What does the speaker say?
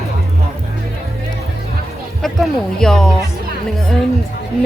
แล้วก็หมูยอเนื้อ